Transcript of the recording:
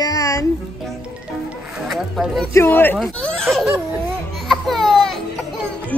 Again. Do it.